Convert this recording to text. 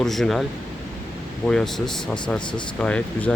Orijinal, boyasız, hasarsız, gayet güzel.